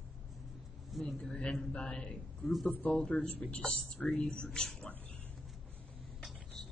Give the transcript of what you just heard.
I'm going to go ahead and buy a group of boulders, which is 3 for 20.